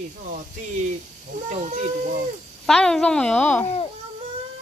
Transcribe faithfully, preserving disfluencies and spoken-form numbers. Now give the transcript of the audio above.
Phá rồi rồi.